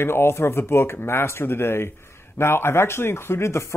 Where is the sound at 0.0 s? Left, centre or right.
Left.